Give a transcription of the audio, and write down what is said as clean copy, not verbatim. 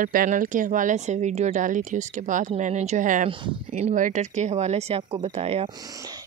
Panel के हवाले से वीडियो डाली थी, उसके बाद मैंने जो है इन्वर्टर के हवाले से आपको बताया।